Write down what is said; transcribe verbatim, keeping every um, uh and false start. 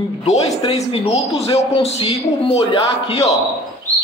Em dois, três minutos eu consigo molhar aqui, ó.